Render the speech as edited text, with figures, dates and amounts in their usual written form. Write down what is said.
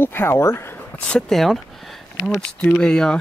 Power. Let's sit down and let's do a